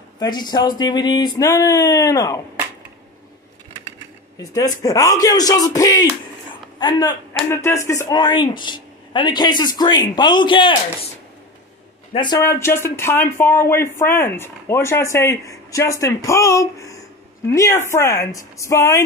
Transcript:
VeggieTales DVDs? No, no, no, no, no. His disc? I don't care if it shows a P! And the disc is orange! And the case is green, but who cares? Next I have Just in Time Far Away Friends. What should I say? Justin Poop? Near Friends. Spine.